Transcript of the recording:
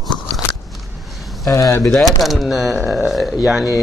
بداية يعني.